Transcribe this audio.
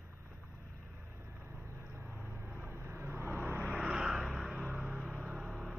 (no speech)